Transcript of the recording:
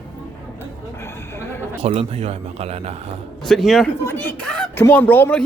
คนเริ่มทยอยมากันแล้วนะฮะ Sit here. สวัสดีครับ Come on, bro. มา